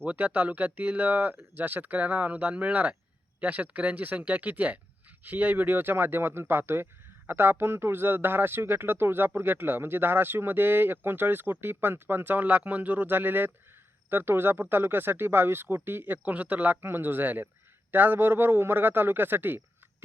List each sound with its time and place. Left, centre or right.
0.0 s speech: centre